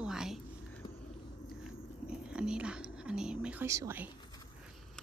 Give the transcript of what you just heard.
วย อันนี้ล่ะ อันนี้ไม่ค่อยสวย